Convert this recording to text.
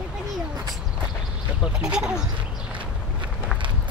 É pra ficha, mano.